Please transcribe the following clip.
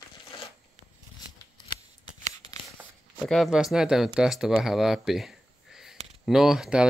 Käydään näitä nyt tästä vähän läpi. No, täällä